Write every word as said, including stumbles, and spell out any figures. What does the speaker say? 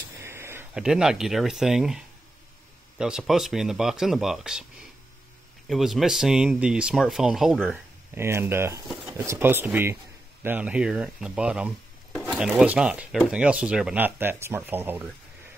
I did not get everything that was supposed to be in the box in the box. It was missing the smartphone holder, and uh, it's supposed to be down here in the bottom, and it was not. Everything else was there, but not that smartphone holder.